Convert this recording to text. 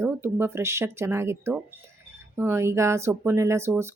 ತುಂಬ ಫ್ರೆಶ್ಶಾಗಿ ಚೆನ್ನಾಗಿತ್ತು. ಈಗ ಸೊಪ್ಪನ್ನೆಲ್ಲ.